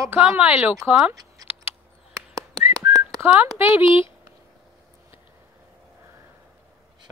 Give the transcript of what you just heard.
Komm, Milo, komm. Komm, Baby.